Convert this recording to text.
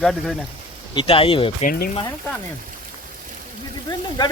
ગાડી ધોઈ નાખ. એ તો આવી પેન્ડિંગમાં હે ને કામ એમ. ગાડી.